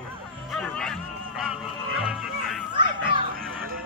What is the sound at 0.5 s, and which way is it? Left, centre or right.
Music, centre.